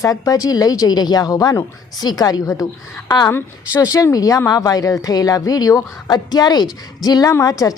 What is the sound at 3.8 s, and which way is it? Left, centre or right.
A woman's voice, left.